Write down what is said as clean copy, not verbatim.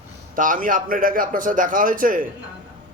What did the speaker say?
তা আমি আপনার আগে আপনার সাথে দেখা হয়েছে? না না।